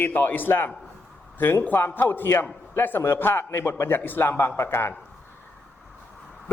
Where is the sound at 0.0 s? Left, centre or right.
Left.